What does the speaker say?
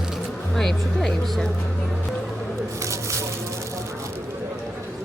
Ojej, przykleił się.